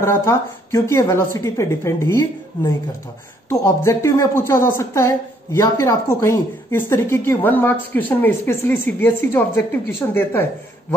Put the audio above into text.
रहा था, क्योंकि ये वेलोसिटी पे डिपेंड ही नहीं करता। तो ऑब्जेक्टिव में पूछा जा सकता है, या फिर आपको कहीं इस तरीके के 1 मार्क्स क्वेश्चन में, स्पेशली सीबीएसई जो ऑब्जेक्टिव क्वेश्चन देता है।